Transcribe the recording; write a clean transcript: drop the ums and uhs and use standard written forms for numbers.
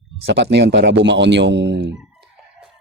Sapat na yon para bumaon yung